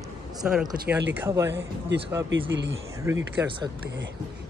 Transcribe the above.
सारा कुछ यहाँ लिखा हुआ है जिसको आप इजीली रीड कर सकते हैं।